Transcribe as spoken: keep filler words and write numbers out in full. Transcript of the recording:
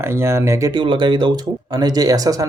અહીંયા નેગેટિવ લગાવી દઉં છું અને જે એસએસઆર.